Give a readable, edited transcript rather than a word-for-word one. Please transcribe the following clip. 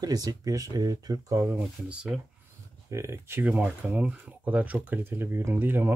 Klasik bir Türk kahve makinesi. Kiwi markanın, o kadar çok kaliteli bir ürün değil ama.